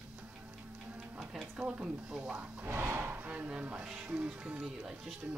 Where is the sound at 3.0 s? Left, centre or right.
Right; by 5.1 s centre.